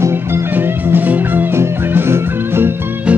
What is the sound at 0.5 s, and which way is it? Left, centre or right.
Music, right.